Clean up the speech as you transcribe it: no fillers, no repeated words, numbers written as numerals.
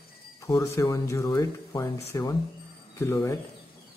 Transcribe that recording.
4708.7 kilowatt.